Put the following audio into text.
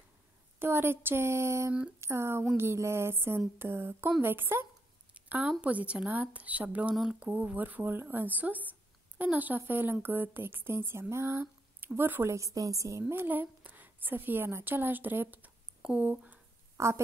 Deoarece unghiile sunt convexe, am poziționat șablonul cu vârful în sus, în așa fel încât extensia mea, vârful extensiei mele, să fie în același drept cu